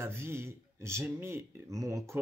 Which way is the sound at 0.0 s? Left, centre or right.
Right.